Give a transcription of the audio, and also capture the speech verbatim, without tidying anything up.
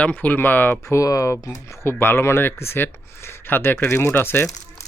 ফুল খুব ভালো মানের একটি সেট, সাথে একটা রিমোট আছে।